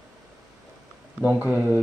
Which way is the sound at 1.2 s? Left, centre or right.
Centre.